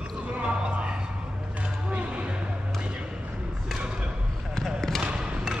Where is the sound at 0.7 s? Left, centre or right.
Right.